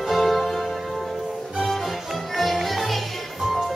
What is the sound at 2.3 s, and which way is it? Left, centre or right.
Music, centre.